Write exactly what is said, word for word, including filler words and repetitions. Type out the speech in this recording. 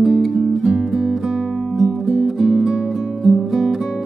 (no speech)